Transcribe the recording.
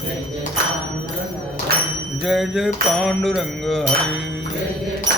Jai Jai Pandurang Hari.